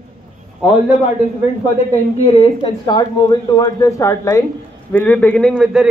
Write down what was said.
All the participants for the 10K race can start moving towards the start line. We'll be beginning with the